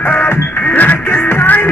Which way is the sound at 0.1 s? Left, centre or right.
Left.